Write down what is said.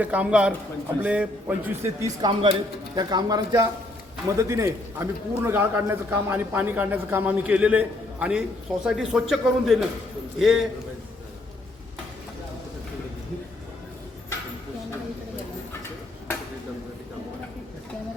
कामगार आपले 25 ते 30 कामगार आहेत. त्या कामगारांच्या मदतीने आम्ही पूर्ण गाळ काढण्याचं काम आणि पाणी काढण्याचं काम आम्ही केलेलं आहे आणि सोसायटी स्वच्छ करून देणं हे.